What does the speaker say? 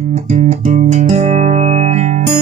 (no speech)